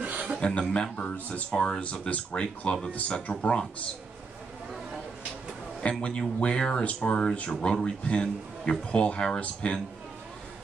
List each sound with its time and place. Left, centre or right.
0.0 s chuckle: right
0.6 s speech: centre
0.9 s speech: left
1.5 s speech: centre
1.8 s speech: left
2.4 s speech: centre
2.9 s speech: left
3.3 s speech: centre
5.8 s speech: centre